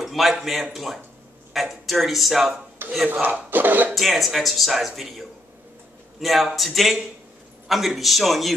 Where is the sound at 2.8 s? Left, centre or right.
Right.